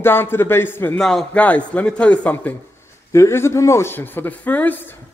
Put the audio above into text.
Down to the basement. Now, guys, let me tell you something. There is a promotion for the first.